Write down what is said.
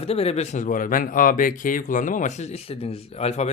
De verebilirsiniz bu arada. Ben A, B, K'yi kullandım ama siz istediğiniz alfabe.